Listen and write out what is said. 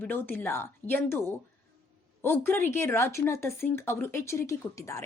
ಬಿಡೋದಿಲ್ಲ ಎಂದು ಉಗ್ರರಿಗೆ ರಾಜನಾಥ ಸಿಂಗ್ ಅವರು ಎಚ್ಚರಿಕೆ ಕೊಟ್ಟಿದ್ದಾರೆ.